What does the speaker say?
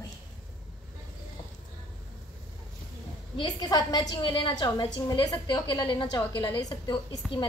ये इसके साथ मैचिंग में लेना चाहो मैचिंग में ले सकते हो, अकेला लेना चाहो अकेला ले सकते हो। इसकी मैं